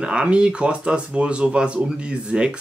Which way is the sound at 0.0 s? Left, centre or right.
Centre.